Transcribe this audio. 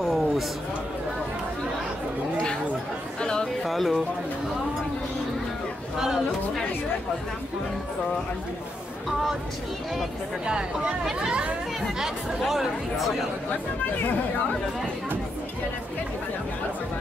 Aus. Hallo. Hallo. Hallo.